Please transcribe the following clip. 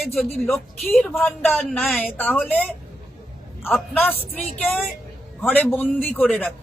যদি লক্ষ্মীর ভান্ডার নেয় তাহলে আপনার স্ত্রীকে ঘরে বন্দি করে রাখুন।